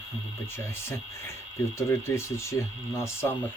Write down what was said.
Вибачаюся, 1500 на самих.